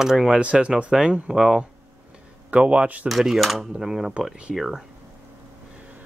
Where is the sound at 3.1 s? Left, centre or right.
Centre.